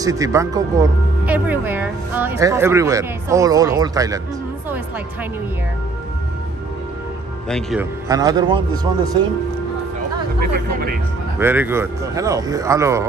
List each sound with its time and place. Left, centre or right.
0.0 s speech: centre
7.4 s speech: centre
10.4 s speech: right
11.3 s speech: centre